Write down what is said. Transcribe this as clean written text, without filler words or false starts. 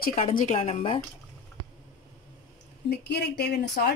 வச்சு கடைஞ்சிக்கலாம். நம்ம இந்த கீரைக்கு தேவையான சால்ட்.